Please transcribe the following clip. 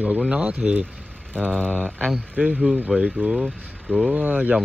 Của nó thì ăn cái hương vị của dòng.